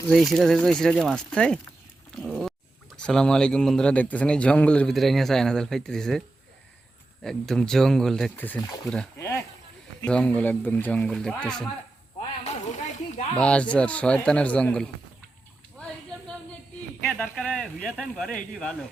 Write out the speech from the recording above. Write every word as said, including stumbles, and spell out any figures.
যেই শিরা ওই শিরা দিয়ে মাছ খাই। সালামু আলাইকুম বন্ধুরা, দেখতেছেন এই জঙ্গলের ভিতরে নিয়ে চায়না জাল ফাইতেছে, একদম জঙ্গল দেখতেছেন, পুরা জঙ্গল, একদম জঙ্গল দেখতেছেন, বাঁশ ঝাড় শয়তানের জঙ্গল। দরকার।